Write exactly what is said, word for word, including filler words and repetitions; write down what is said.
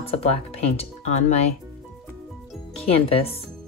Lots of black paint on my canvas.